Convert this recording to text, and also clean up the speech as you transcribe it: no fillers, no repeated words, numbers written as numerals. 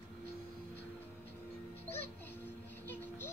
Goodness, it's